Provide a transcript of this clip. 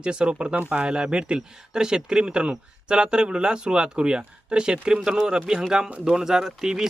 सर्वप्रथम पाहायला भेटतील. तर शेतकरी मित्रांनो, चला तर व्हिडिओला सुरुवात करूया. तर शेतकरी मित्रांनो, रब्बी हंगाम 2023.